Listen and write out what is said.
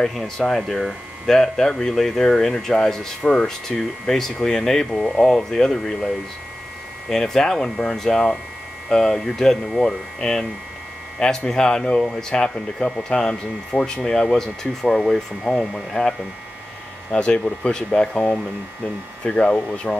Right hand side there, that relay there energizes first to basically enable all of the other relays. And if that one burns out, you're dead in the water. And ask me how I know, it's happened a couple times, and fortunately I wasn't too far away from home when it happened. I was able to push it back home and then figure out what was wrong.